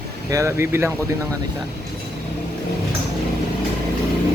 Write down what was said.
Kaya bibilhan ko din ng ano siya.